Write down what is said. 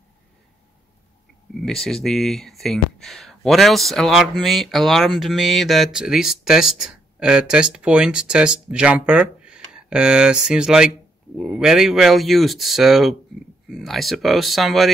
This is the thing. What else alarmed me? Alarmed me that this test point test jumper seems like very well used. So I suppose somebody